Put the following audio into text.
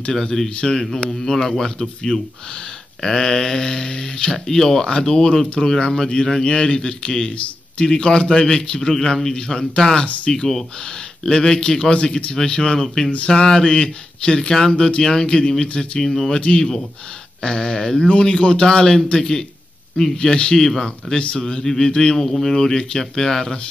La televisione non la guardo più. Cioè, io adoro il programma di Ranieri perché ti ricorda i vecchi programmi di Fantastico, le vecchie cose che ti facevano pensare, cercandoti anche di metterti innovativo. L'unico talent che mi piaceva, adesso rivedremo come lo riacchiapperà.